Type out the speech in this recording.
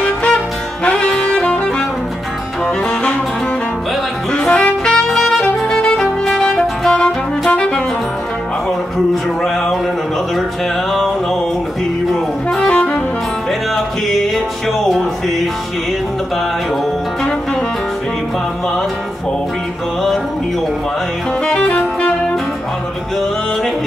Play like blues. I'm gonna cruise around in another town on the P-road. Then I'll catch all the fish in the bayou. Save my money for even your mine. Son of a gun.